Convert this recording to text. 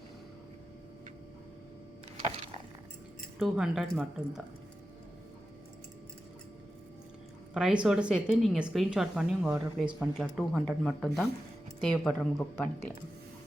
200 மட்டும்தான். ப்ரைஸோடு சேர்த்து நீங்கள் ஸ்க்ரீன்ஷாட் பண்ணி உங்கள் ஆர்டர் ப்ளேஸ் பண்ணிக்கலாம். 200 மட்டும்தான். தேவைப்படுறவங்க புக் பண்ணிக்கலாம்.